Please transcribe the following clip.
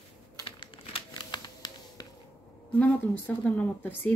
النمط المستخدم نمط تفسيري.